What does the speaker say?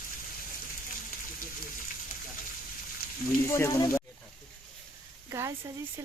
বুজিছে কোনোবা? গাইছ, আজি।